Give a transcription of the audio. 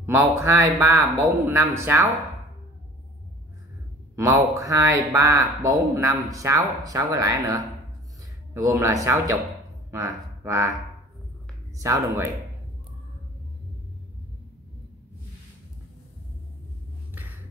1 2 3 4 5 6. 1 2 3 4 5 6, 6 cái lẻ nữa, gồm là 6 chục và 6 đơn vị.